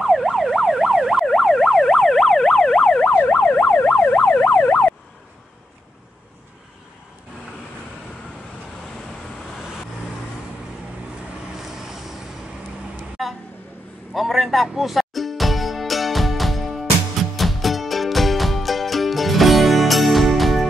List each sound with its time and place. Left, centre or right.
0.0 s emergency vehicle: centre
3.1 s emergency vehicle: left
11.6 s vehicle: centre
13.2 s a sound: centre
14.1 s music: centre